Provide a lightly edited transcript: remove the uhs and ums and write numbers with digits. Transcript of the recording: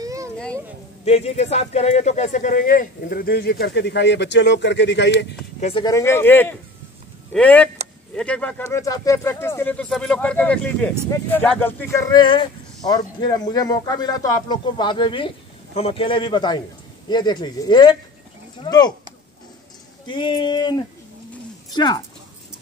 नहीं। तेजी के साथ करेंगे तो कैसे करेंगे? इंद्रदेव जी करके दिखाइए, बच्चे लोग करके दिखाइए कैसे करेंगे। एक एक एक एक बार करना चाहते हैं प्रैक्टिस के लिए तो सभी लोग करके देख लीजिए क्या गलती कर रहे हैं, और फिर मुझे मौका मिला तो आप लोग को बाद में भी हम अकेले भी बताएंगे। ये देख लीजिए, 1 2 3 4।